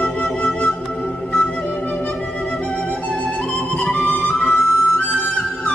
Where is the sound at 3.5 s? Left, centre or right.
Left.